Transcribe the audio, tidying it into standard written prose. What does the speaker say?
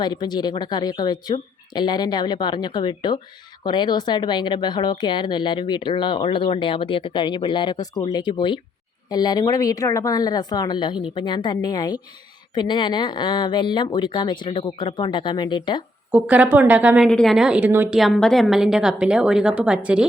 പരിപ്പും ചീരയും കൂടെ കറിയൊക്കെ വെച്ചു. എല്ലാവരെയും രാവിലെ പറഞ്ഞൊക്കെ വിട്ടു. കുറേ ദിവസമായിട്ട് ഭയങ്കര ബഹളമൊക്കെ ആയിരുന്നു. എല്ലാവരും വീട്ടിലുള്ള ഉള്ളത് കൊണ്ടേ അവധിയൊക്കെ കഴിഞ്ഞ് പിള്ളേരൊക്കെ സ്കൂളിലേക്ക് പോയി. എല്ലാവരും കൂടെ വീട്ടിലുള്ളപ്പോൾ നല്ല രസമാണല്ലോ. ഇനിയിപ്പോൾ ഞാൻ തന്നെയായി. പിന്നെ ഞാൻ വെല്ലം ഉരുക്കാൻ വെച്ചിട്ടുണ്ട് കുക്കറപ്പം ഉണ്ടാക്കാൻ വേണ്ടിയിട്ട്. കുക്കറപ്പം ഉണ്ടാക്കാൻ വേണ്ടിയിട്ട് ഞാൻ 250 ml കപ്പിൽ 1 കപ്പ് പച്ചരി.